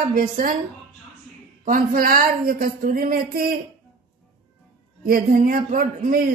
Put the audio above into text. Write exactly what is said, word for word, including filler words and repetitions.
बेसन, कॉर्नफ्लावर, ये कस्तूरी मेथी, ये धनिया पाउडर।